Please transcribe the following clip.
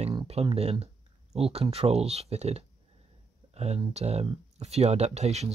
Plumbed in, all controls fitted, and a few adaptations.